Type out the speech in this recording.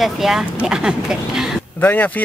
Ya. Doña.